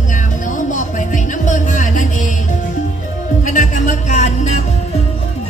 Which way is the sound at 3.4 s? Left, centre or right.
Left.